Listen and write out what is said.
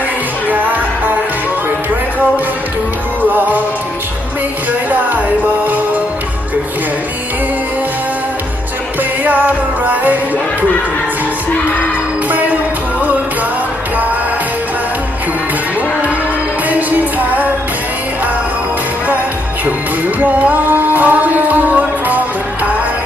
ง่ายใครๆเขาก็ดูออกถึงฉันไม่เคยได้บอกก็แค่นี้ จะไปยากอะไร อยากพูดกันซื่อ ไม่ต้องพูดก็ได้มั้ง คำว่ารัก ไม่ใช่ทางไม่เอานะ คำว่ารัก พอไม่พูดเพราะมันอาย